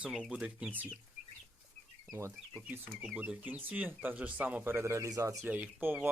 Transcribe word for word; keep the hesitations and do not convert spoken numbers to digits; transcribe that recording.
Підсумок буде в кінці. От, по підсумку буде в кінці. Так же ж само перед реалізацією я їх.